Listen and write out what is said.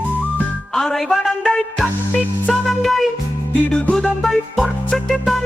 அரைவடந்தை கட்டிச் சதங்கை திடுகுதம்பை பொற்சட்டி.